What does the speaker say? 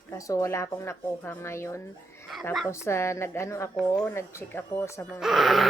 Kaso wala akong nakuha ngayon. Tapos nag-ano ako, nag-check ako sa mga